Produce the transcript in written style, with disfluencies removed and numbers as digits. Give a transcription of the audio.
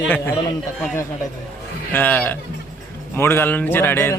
ఆడవాళ్ళని తక్కువ చేసినట్టు అవుతుంది. 3 గంటల నుంచి రెడీ.